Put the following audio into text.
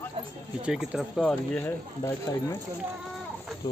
नीचे की तरफ का, और ये है बैक साइड में। तो।